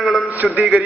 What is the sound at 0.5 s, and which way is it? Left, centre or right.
Speech, right.